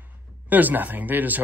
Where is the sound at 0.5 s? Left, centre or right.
Right.